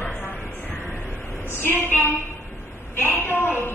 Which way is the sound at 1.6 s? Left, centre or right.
Left.